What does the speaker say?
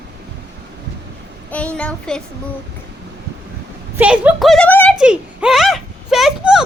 এই নাও Facebook. Facebook খুলতে বলেছি? হ্যাঁ, ফেসবুক।